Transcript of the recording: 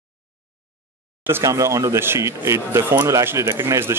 This camera onto the sheet, the phone will actually recognize the